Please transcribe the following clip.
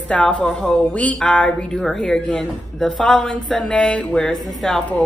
Style for a whole week. I redo her hair again the following Sunday, where it's style for a